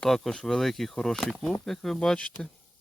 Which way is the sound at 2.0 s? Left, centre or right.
Left.